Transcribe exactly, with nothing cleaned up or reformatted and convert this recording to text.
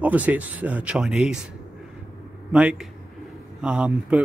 Obviously it's uh, Chinese make, um, but